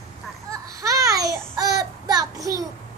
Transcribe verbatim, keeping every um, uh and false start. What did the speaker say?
Uh, hi, uh, uh,